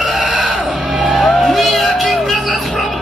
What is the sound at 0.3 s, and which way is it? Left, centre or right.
Music, centre.